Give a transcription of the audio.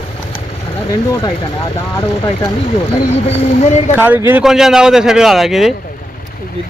అలా రెండు ఓటు అవుతుంది, ఆడ ఓటు అవుతుంది, ఇది ఓటు. కాదు, ఇది కొంచెం తాగితే సెట్ కాదా ఇది?